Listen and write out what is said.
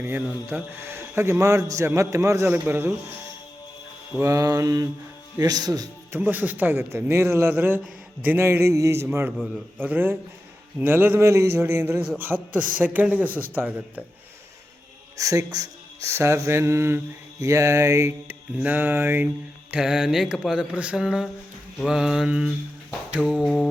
ಏನು ಅಂತ. ಹಾಗೆ ಮತ್ತೆ ಮಾರ್ಜಾಲಕ್ಕೆ ಬರೋದು. 1. ಎಷ್ಟು ತುಂಬ ಸುಸ್ತಾಗುತ್ತೆ. ನೀರಲ್ಲಾದರೆ ದಿನ ಇಡೀ ಈಜು ಮಾಡ್ಬೋದು, ಆದರೆ ನೆಲದ ಮೇಲೆ ಈಜು ಹೊಡಿ ಅಂದರೆ 10 ಸೆಕೆಂಡ್ಗೆ ಸುಸ್ತಾಗುತ್ತೆ. 6, 7, 8, 9, 10. ಏಕಪಾದ ಪ್ರಸರಣ. 1, 2.